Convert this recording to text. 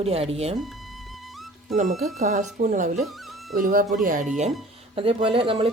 പൊടി ആഡ് ചെയ്യാം. നമുക്ക് 1/4 സ്പൂൺ അളവിൽ ഉലുവാപ്പൊടി ആഡ് ചെയ്യാം. അതേപോലെ നമ്മൾ